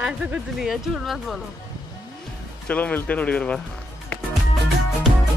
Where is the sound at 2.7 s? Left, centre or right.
Centre.